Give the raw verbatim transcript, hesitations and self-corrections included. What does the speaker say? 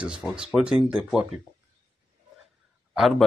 For exploiting the poor people. Albert.